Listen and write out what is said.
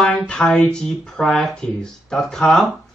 onlinetaijipractice.com.